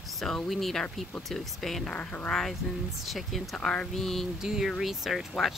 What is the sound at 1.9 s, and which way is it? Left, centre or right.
Speech, centre.